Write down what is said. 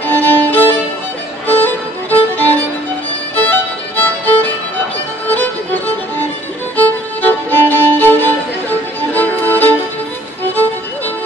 (no speech)